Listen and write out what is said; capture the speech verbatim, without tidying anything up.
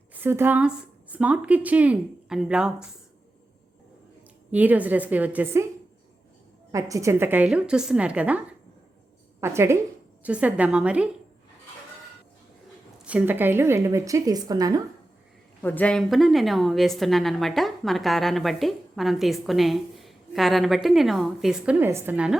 Sudha's Smart Kitchen and Blogs. ఈరోజు recipe వచ్చేసి పచ్చి చింతకాయలు చూస్తున్నారు కదా, పచ్చడి చూసేద్దామా మరి. చింతకాయలు ఎండుమిర్చి తీసుకున్నాను. ఉజ్జాయింపున నేను వేస్తున్నాను అనమాట. మన కారాన్ని బట్టి, మనం తీసుకునే కారాన్ని బట్టి నేను తీసుకుని వేస్తున్నాను.